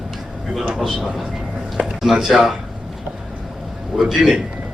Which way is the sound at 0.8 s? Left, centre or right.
Centre.